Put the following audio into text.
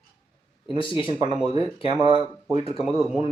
Investigation பண்ணும்போது camera போயிட்டு இருக்கும்போது ஒரு 3.